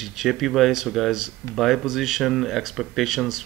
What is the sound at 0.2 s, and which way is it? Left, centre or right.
Speech, centre.